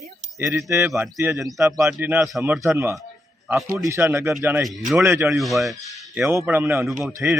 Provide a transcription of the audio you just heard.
એ રીતે ભારતીય જનતા પાર્ટીના સમર્થનમાં આખું ડીસા નગર જાણે હિલોળે ચડ્યું હોય એવો પણ અમને અનુભવ થઈ.